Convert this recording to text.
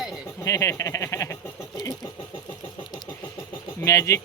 Magic.